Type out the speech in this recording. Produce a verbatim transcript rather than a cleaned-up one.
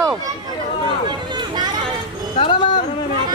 Sara ma'am.